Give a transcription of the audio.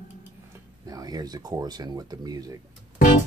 Now here's the chorus in with the music.